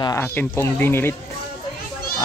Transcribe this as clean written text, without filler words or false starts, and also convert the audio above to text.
Akin pong dinilit.